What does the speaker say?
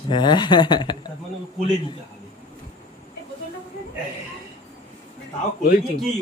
হ্যাঁ, তার মানে কোলে নিতে হবে। তাও কোলে নিয়ে কি?